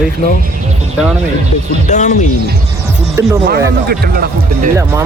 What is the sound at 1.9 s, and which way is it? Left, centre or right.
Speech, left.